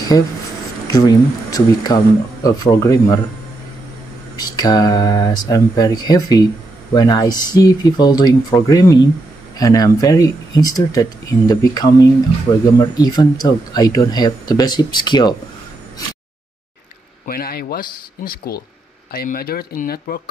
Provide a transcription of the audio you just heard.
Have dream to become a programmer because I'm very happy when I see people doing programming, and I'm very interested in the becoming a programmer even though I don't have the basic skill. When I was in school, I majored in network.